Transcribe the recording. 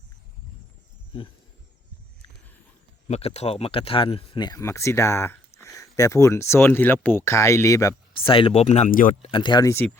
หมากกะทอก หมากกะทัน เนี่ย หมากสีดา แต่พู้นโซนที่ลาวปลูกขายอีหลีแบบใส่ระบบน้ำหยด อันแถวนี้สิ